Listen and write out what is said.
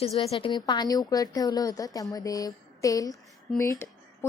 शिजवायसाठी मी पाणी उकळत ठेवलं होतं, त्यामध्ये तेल, मीठ.